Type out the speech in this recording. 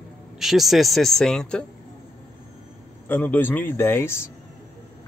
XC60, ano 2010.